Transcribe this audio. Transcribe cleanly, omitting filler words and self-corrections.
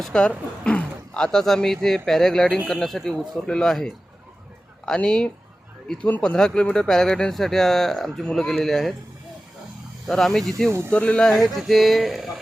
नमस्कार. आताच आम्ही इथे पॅराग्लायडिंग करण्यासाठी उतरलेलो आहे आणि इथून 15 किलोमीटर पॅराग्लायडिंगसाठी आमची मुलं गेलेली आहेत. तर आम्ही जिथे उतरलेलो आहे तिथे.